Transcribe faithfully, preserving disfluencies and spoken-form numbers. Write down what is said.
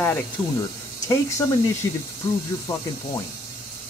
Tuner. Take some initiative to prove your fucking point.